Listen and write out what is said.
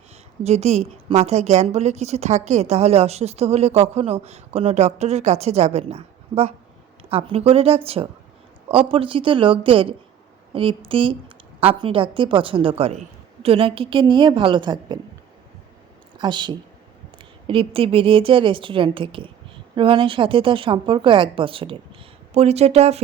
যদি মাথায় জ্ঞান বলে কিছু থাকে তাহলে অসুস্থ হলে কখনো কোনো ডক্টরের কাছে যাবেন না। বাহ, আপনি করে ডাকছ? অপরিচিত লোকদের রিপ্তি আপনি ডাকতেই পছন্দ করে। জোনাকিকে নিয়ে ভালো থাকবেন। আসি। রিপ্তি বেরিয়ে যায় রেস্টুরেন্ট থেকে। রোহানের সাথে তার সম্পর্ক 1 বছরের। পরিচয়টা।